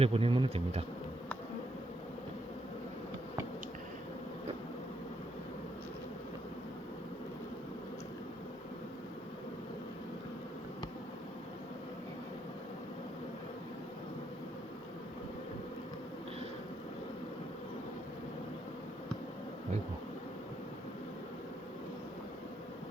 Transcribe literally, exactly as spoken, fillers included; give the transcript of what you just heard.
보내면 됩니다. 아이고.